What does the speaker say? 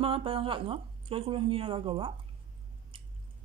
Mga palangga, no? Kaya ko lang hindi nagagawa.